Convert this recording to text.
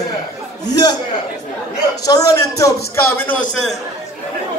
Yeah. So run it up, because we know say.